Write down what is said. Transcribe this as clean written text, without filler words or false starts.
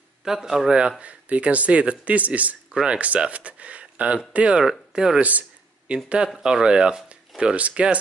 That area we can see that this is crankshaft, and there is in that area there is gas.